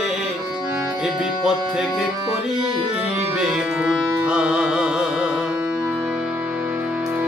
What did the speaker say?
এ বিপদ থেকে করিবে উদ্ধার।